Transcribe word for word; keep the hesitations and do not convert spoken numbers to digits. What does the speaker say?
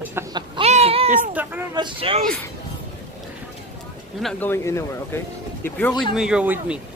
You're stepping on my shoes! You're not going anywhere, okay? If you're with me, you're with me.